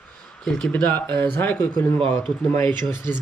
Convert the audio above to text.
Тільки біда з гайкою колінвала, тут немає чогось.